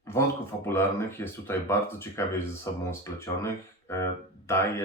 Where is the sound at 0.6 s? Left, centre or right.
Centre.